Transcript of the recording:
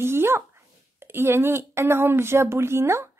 هي يعني انهم جابوا لينا.